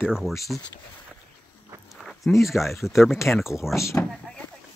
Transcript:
their horses. And these guys with their mechanical horse.